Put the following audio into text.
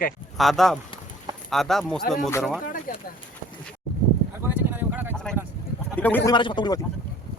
आदाब आदाब मोदरमा. इकडे उडी उडी मारायची फक्त, उडी वरती.